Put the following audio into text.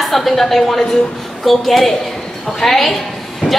Something that they want to do, go get it, okay?